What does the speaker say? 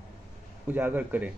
उजागर करें।